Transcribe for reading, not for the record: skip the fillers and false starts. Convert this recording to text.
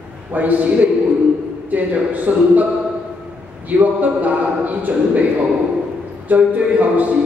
為使你們借着信德而獲得那已準備好，在最後時。